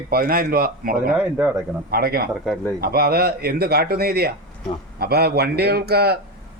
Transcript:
10,000 രൂപ മുടക്കണം. 10,000 രൂപ അടയ്ക്കണം. അടയ്ക്കണം. സർക്കാരിലേക്ക്. അപ്പൊ അത് എന്ത് കാട്ടുനീതിയാ? അപ്പൊ വണ്ടികൾക്ക്.